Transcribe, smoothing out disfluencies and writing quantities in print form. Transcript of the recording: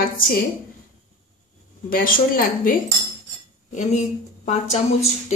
লাগছে বেসন লাগবে, আমি 5 চামচ।